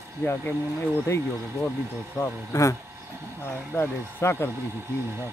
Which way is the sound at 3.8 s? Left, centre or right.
Left.